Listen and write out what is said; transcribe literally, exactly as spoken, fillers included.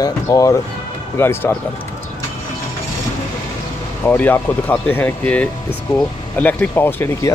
और गाड़ी स्टार्ट कर और ये आपको दिखाते हैं कि इसको electric power steering किया।